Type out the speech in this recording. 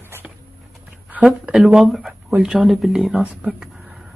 خذ الوضع والجانب اللي يناسبك.